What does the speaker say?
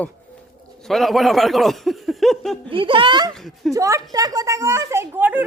সয়না পয়না বার করো। দিদা, চটটা কোথা গো? সেই গরুর।